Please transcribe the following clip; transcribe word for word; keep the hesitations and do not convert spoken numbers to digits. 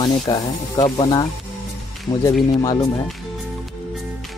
का है, कब बना मुझे भी नहीं मालूम है।